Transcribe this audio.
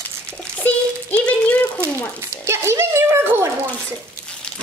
See, even Unicorn wants it. Yeah, even Unicorn wants it.